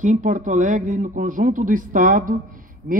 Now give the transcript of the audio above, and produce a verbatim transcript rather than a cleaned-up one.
Aqui em Porto Alegre e no conjunto do Estado.